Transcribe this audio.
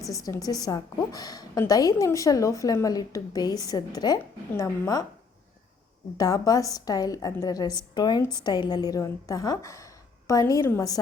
Consistency ಸಾಕು. ಒಂದು 5 ನಿಮಿಷ ಲೋ ಫ್ಲೇಮಲ್ಲಿಟ್ಟು ಬೇಯಿಸಿದ್ರೆ ನಮ್ಮ ಡಾಬಾ ಸ್ಟೈಲ್, ಅಂದರೆ ರೆಸ್ಟೋರೆಂಟ್ ಸ್ಟೈಲಲ್ಲಿರುವಂತಹ ಪನ್ನೀರ್.